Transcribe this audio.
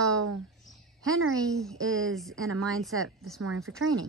So Henry is in a mindset this morning for training.